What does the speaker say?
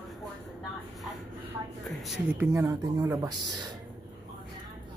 Okay, silipin nga natin yung labas.